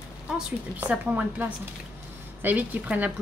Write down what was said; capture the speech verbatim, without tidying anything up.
Ensuite, et puis ça prend moins de place, hein. Ça évite qu'ils prennent la poussière.